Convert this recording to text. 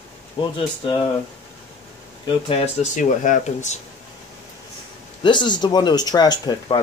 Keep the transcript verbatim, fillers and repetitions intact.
We'll just uh, go past this, see what happens. This is the one that was trash picked, by